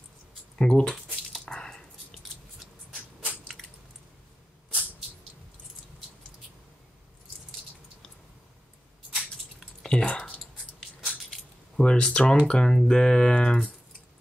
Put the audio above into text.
Good. Yeah, very strong, and.